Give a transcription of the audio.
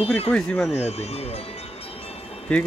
दुख री कोई सीमा नहीं होती। ठीक।